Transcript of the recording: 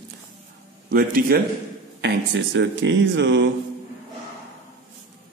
Vertical axis. Okay, so.